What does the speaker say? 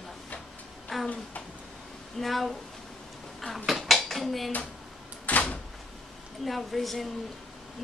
Now, and then now reason.